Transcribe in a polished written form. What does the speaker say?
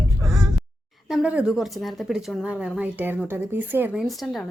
നമ്മുടെ ഋതു കുറച്ച് നേരത്തെ പിടിച്ചുകൊണ്ട് നടന്നിരുന്ന ഐറ്റായിരുന്നു കേട്ടോ. അത് പിസ ആയിരുന്നു, ഇൻസ്റ്റന്റ് ആണ്.